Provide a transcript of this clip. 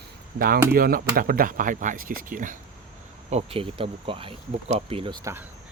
Daung dio nok pedah-pedah, pahik-pahik sikik-sikik nah. Okey, kito buko air, buko api lu seta.